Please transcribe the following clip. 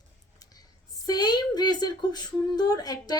Same ড্রেসের খুব সুন্দর একটা।